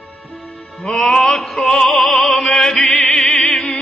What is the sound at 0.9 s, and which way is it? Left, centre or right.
Music, centre.